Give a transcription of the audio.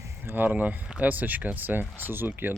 Гарна есочка, це Suzuki.